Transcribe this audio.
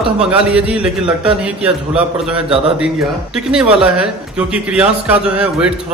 तो हम मंगा लिए जी, लेकिन लगता नहीं कि यह झूला पर जो है ज्यादा दिन यह टिकने वाला है, क्योंकि क्रियांश का जो है वेट थोड़ा